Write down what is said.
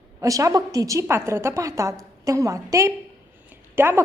अशा भक्तीची पात्रता पाहतात, तेव्हा ते त्या.